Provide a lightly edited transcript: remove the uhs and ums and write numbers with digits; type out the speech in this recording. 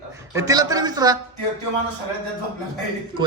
ए, तिला तरी विचारा. तो माणूस सगळ्यात जास्त झोपलेला आहे.